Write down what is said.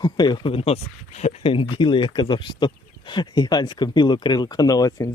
Його виносив. Він білий, я казав, що гігантське білокрилка на осінь.